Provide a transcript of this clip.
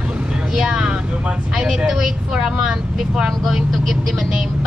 Yeah. 2 months I need to wait for a month before I'm going to give them a name.